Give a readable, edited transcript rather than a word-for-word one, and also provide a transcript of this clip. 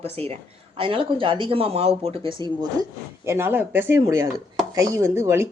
பிசைகிறேன். அதனால் கொஞ்சம் அதிகமாக மாவு போட்டு பிசையும் போது என்னால் பிசைய முடியாது, கை வந்து வலி.